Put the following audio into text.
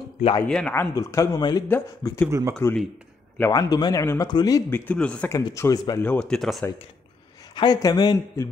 العيان عنده ال calmomylate ده بيكتب له ال macrolide، لو عنده مانع من ال macrolide بيكتب له the second choice بقى اللي هو التتراسايكلين. حاجة كمان.